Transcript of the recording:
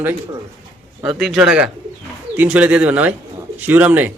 ভাই? 300 টাকা। 300 দিয়ে দেবেন না ভাই? শিওর আপনি?